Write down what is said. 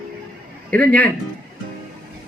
ഇത് ഞാൻ.